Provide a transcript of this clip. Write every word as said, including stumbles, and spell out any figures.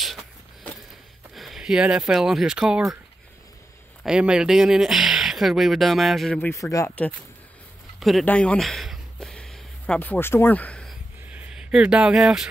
Yeah, that fell on his car. I made a dent in it because we were dumbasses and we forgot to put it down right before a storm. Here's doghouse.